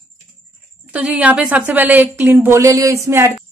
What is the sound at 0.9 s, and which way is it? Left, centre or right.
Speech, centre.